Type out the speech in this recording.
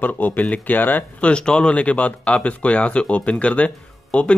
पर ओपन लिख के आ रहा है। तो इंस्टॉल होने के बाद आप इसको यहाँ से ओपन कर दें। ओपन।